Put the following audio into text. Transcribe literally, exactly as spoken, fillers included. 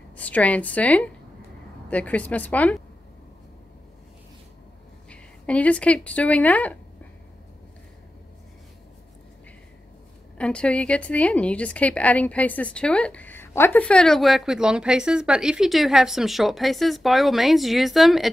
strand soon, the Christmas one. And you just keep doing that until you get to the end. You just keep adding pieces to it. I prefer to work with long pieces, but if you do have some short pieces, by all means use them. It